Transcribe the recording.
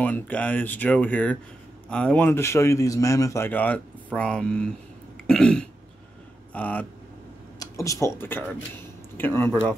Guys, Joe here. I wanted to show you these mammoth I got from I'll just pull up the card. Can't remember it off.